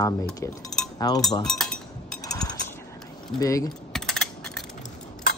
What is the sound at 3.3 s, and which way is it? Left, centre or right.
Speech, centre.